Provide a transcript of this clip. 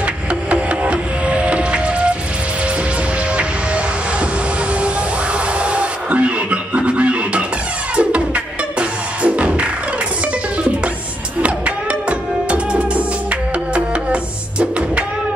Reload.